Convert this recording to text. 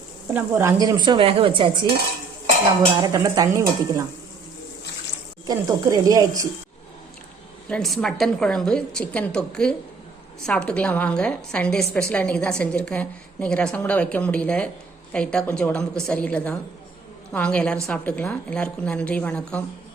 இப்போ நம்ம ஒரு 5 நிமிஷம் வேக வச்சாச்சு. நம்ம ஒரு அரை டம்ளர் தண்ணி ஊற்றிக்கலாம். சிக்கன் தொக்கு ரெடி ஆயிடுச்சு. ஃப்ரெண்ட்ஸ், மட்டன் குழம்பு சிக்கன் தொக்கு சாப்பிட்டுக்கலாம் வாங்க. சண்டே ஸ்பெஷலாக இன்றைக்கி தான் செஞ்சுருக்கேன். இன்றைக்கி ரசம் கூட வைக்க முடியல, லைட்டாக கொஞ்சம் உடம்புக்கு சரியில்லை தான். வாங்க எல்லோரும் சாப்பிட்டுக்கலாம். எல்லாருக்கும் நன்றி, வணக்கம்.